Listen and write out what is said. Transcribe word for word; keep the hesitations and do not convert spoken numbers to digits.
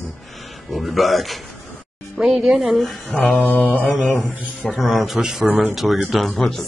We'll be back. What are you doing, honey? Uh, I don't know. Just fucking around on Twitch for a minute until we get done. What's it?